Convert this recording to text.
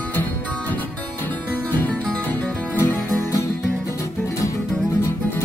(no speech)